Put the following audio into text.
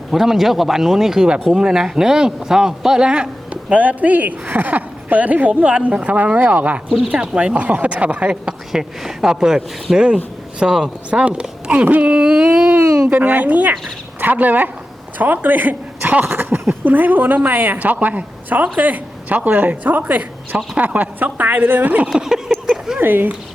โหถ้ามันเยอะกว่าอันนู้นนี่คือแบบคุ้มเลยนะหนึ่งสองเปิดแล้วฮะ เปิดสิ เปิดให้ผมก่อน ทำไมมันไม่ออกอ่ะ คุณจับไว้ อ๋อจับไปโอเคเอาเปิดหนึ่งสองสามอื้อหือเป็นไง อะไรเนี่ย ชัดเลยไหม ช็อกเลย ช็อก คุณให้ผมทำไมอ่ะ ช็อกไหม ช็อกเลย ช็อกเลย ช็อกเลย ช็อกมากไหม ช็อกตายไปเลยไหมเนี่ยเฮ้ย